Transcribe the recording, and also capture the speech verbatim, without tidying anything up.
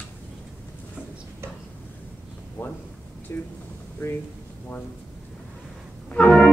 One, two, three, one.